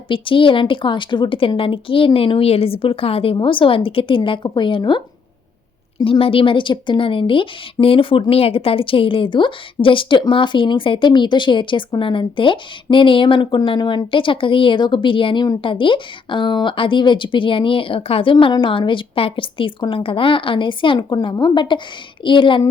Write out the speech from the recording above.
తప్పించి ఇలాంటి costly food తినడానికి నేను ఎలిజిబుల్ కాదేమో. సో అందుకే తినలేకపోయాను. నేను మరీ మరీ చెప్తున్నానండి, నేను ఫుడ్ని ఎగతాళి చేయలేదు. జస్ట్ మా ఫీలింగ్స్ అయితే మీతో షేర్ చేసుకున్నాను అంతే. నేను ఏమనుకున్నాను అంటే చక్కగా ఏదో ఒక బిర్యానీ ఉంటుంది, అది వెజ్ బిర్యానీ కాదు, మనం non veg packets తీసుకున్నాం కదా అనేసి అనుకున్నాము. బట్ వీళ్ళన్నీ.